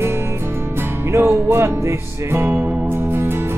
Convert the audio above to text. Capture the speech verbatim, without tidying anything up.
You know what they say.